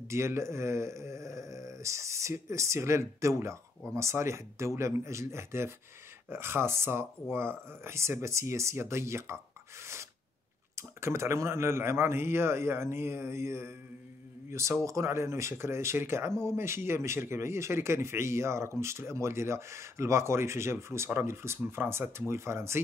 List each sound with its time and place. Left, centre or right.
0.1 s speech: right
10.8 s speech: right